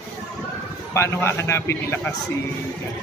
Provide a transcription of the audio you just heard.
Paano hahanapin nila kasi?